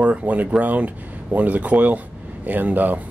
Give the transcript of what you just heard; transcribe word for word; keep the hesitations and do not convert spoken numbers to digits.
One to ground, one to the coil, and uh,